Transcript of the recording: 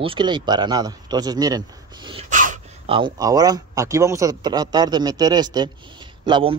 Búsquele y para nada. Entonces miren, ahora aquí vamos a tratar de meter la bombilla.